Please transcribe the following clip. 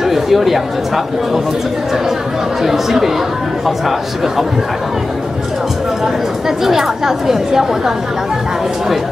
所有优良的茶品，通通整合在一起。所以新北好茶是个好品牌。那今年好像是不是有一些活动也邀请大家？对。